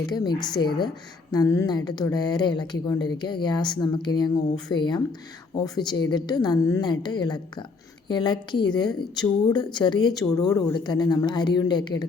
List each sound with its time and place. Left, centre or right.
0.1 s speech: centre